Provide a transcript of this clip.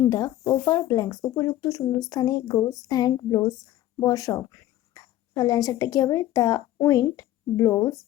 The proper blanks, উপযুক্ত শূন্যস্থানে গোস and blows বসাও। তাহলে অ্যান্সারটা কী হবে? The wind blows.